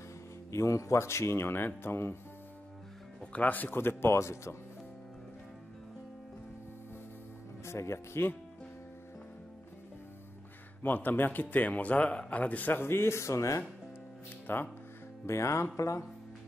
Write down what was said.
E um quartinho, né? Então, o clássico depósito. Segue aqui. Bom, também aqui temos a área de serviço, né? Tá? Bem ampla.